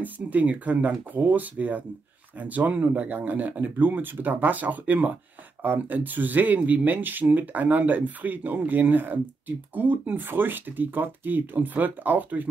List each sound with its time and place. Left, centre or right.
0.0 s speech: right